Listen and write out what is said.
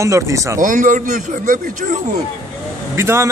14 Nisan. 14 Nisan'da bitiyor bu. Bir daha.